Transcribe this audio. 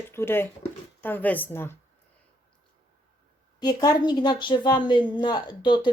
Które tam wezna. Piekarnik nagrzewamy do